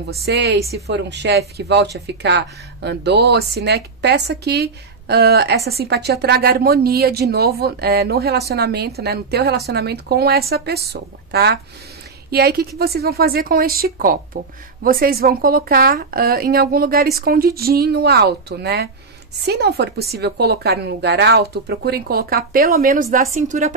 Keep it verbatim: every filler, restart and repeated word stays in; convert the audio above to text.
Vocês, se for um chefe que volte a ficar doce, né? Que peça que uh, essa simpatia traga harmonia de novo é, no relacionamento, né? No teu relacionamento com essa pessoa, tá? E aí, o que que vocês vão fazer com este copo? Vocês vão colocar uh, em algum lugar escondidinho, alto, né? Se não for possível colocar em um lugar alto, procurem colocar pelo menos da cintura.